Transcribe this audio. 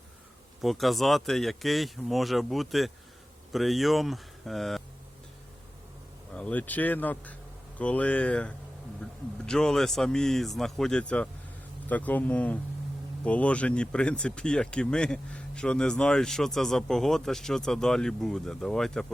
Показати, який може бути прийом личинок, коли бджоли самі знаходяться в такому положенні, принципі, як і ми, що не знають, що це за погода, що це далі буде. Давайте.